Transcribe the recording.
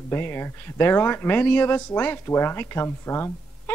Bear. There aren't many of us left where I come from.